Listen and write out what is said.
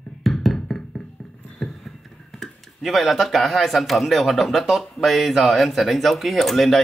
Như vậy là tất cả hai sản phẩm đều hoạt động rất tốt. Bây giờ em sẽ đánh dấu ký hiệu lên đây.